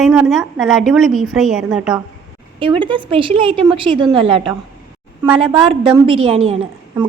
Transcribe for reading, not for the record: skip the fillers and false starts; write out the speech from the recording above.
എന്ന് പറഞ്ഞാൽ നല്ല അടിപൊളി ബീഫ് ഫ്രൈ ആയിരുന്നു കേട്ടോ. ഇവിടുത്തെ സ്പെഷ്യൽ ഐറ്റം പക്ഷേ ഇതൊന്നും അല്ല കേട്ടോ, മലബാർ ദം ബിരിയാണിയാണ്. നമുക്ക്.